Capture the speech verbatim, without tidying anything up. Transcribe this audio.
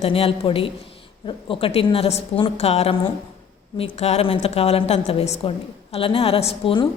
ధనియాల పొడి, ఒకటిన్నర స్పూను కారము, మీకు కారం ఎంత కావాలంటే అంత వేసుకోండి. అలానే అర స్పూను.